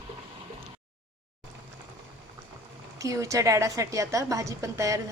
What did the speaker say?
कियूच्या डॅडासाठी आता भाजी पण तयार झाली.